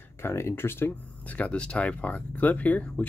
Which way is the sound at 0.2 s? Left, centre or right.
Left.